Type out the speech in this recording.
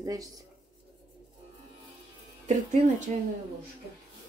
Десь третина чайної ложки.